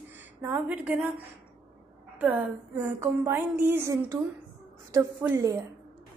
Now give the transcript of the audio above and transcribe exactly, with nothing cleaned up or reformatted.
Now we're gonna uh, combine these into the full layer.